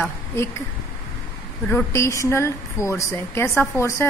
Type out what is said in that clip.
एक rotational force है। कैसा फोर्स है?